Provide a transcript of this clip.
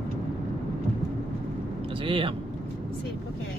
Así se llama. Sí, porque.